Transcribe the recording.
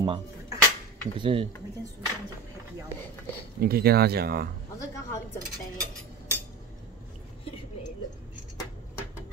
吗？你不是？我没跟苏珊讲 Happy Hour。你可以跟他讲啊。哦，这刚好一整杯，没了。